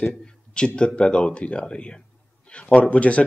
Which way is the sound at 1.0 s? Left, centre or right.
Left.